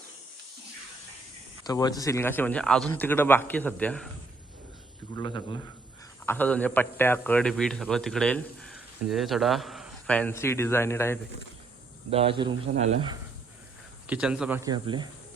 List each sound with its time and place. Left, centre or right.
1.6 s a man's voice: centre
5.1 s a man's voice: centre
6.2 s a man's voice: centre
12.1 s speech: centre
14.1 s a man's voice: centre